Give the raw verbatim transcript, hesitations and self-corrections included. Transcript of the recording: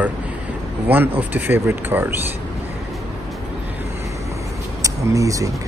One of the favorite cars. Amazing.